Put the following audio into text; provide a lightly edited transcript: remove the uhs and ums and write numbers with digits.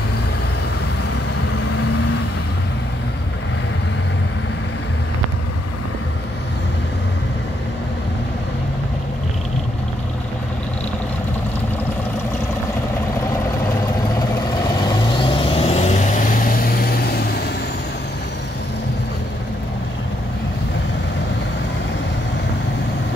(no speech)